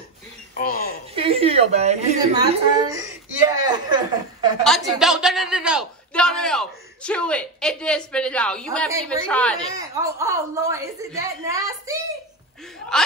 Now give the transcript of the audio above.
Oh. Here you go, babe. Is it my turn? Yeah. Auntie, no. Chew it. It did spit it out. You haven't even tried it. Oh, Lord. Is it that nasty?